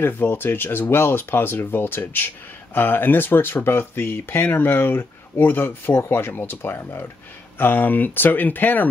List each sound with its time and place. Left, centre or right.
0.0 s speech: left